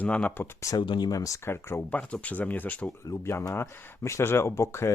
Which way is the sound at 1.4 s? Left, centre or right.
Left.